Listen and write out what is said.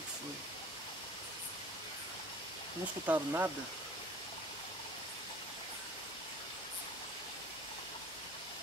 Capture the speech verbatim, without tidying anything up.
Foi? Não escutaram nada?